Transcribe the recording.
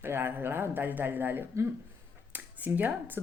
Далі, далі, далі. Сім'я — це.